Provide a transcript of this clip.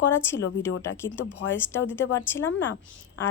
করা ছিল ভিডিওটা, কিন্তু ভয়েসটাও দিতে পারছিলাম না। আর।